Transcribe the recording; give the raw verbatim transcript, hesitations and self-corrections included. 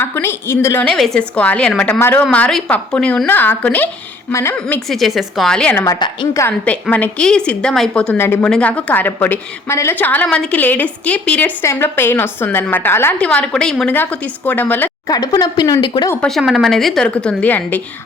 ఆకుని ఇందులోనే వేసేసుకోవాలి అనమాట. మరో మారు ఈ పప్పుని ఉన్న ఆకుని మనం మిక్సీ చేసేసుకోవాలి అనమాట. ఇంకా అంతే, మనకి సిద్ధం అయిపోతుందండి మునగాకు కారపొడి. మనలో చాలామందికి లేడీస్కి పీరియడ్స్ టైంలో పెయిన్ వస్తుందన్నమాట. అలాంటి వారు కూడా ఈ మునగాకు తీసుకోవడం వల్ల కడుపు నొప్పి నుండి కూడా ఉపశమనం అనేది దొరుకుతుంది అండి.